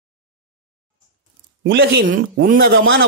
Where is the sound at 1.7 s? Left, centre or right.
Right.